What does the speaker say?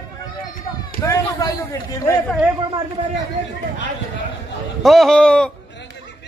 एक और मार दे। हो।